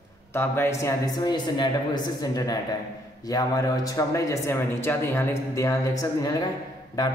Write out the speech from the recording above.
तो आप गाइस यहाँ देख सकते हैं ये नेटवर्क वर्सेस internet है। यह हमारे अच्छी कंपनी है। जैसे हमें नीचे आते हैं यहाँ देख सकते हैं, यहाँ लिखा है।